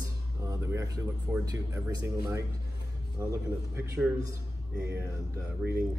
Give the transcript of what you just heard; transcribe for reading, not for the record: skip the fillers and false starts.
That we actually look forward to every single night, looking at the pictures and reading.